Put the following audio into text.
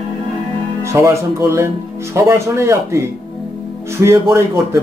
শবাসন করলেন। শবাসনেই আপনি শুয়ে পড়েই করতে